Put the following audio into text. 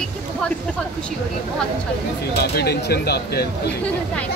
देख के बहुत बहुत खुशी हो रही है, बहुत अच्छा लग रहा है। काफ़ी टेंशन था आपके हेल्थ को लेके। Thank.